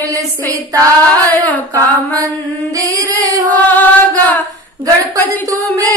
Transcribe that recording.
सितारों का मंदिर होगा। गणपति तुम्हें।